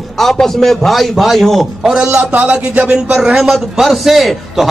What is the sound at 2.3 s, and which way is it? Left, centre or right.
Speech, right.